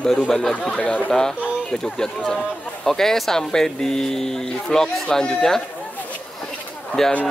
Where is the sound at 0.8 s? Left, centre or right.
Left.